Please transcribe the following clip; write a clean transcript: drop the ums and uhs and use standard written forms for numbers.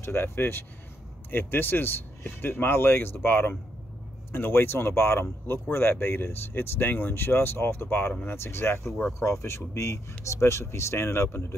To that fish. If my leg is the bottom and the weight's on the bottom, look where that bait is. It's dangling just off the bottom, and that's exactly where a crawfish would be, especially if he's standing up in a